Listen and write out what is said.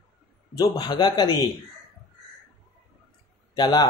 जो भागाकार येईल त्याला.